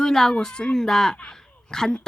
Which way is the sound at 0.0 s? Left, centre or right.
Centre.